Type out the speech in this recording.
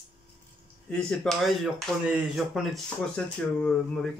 Et c'est pareil, je reprends les petites recettes que vous m'avez.